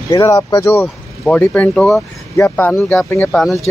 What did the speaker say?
इधर आपका जो बॉडी पेंट होगा या पैनल गैपिंग या पैनल।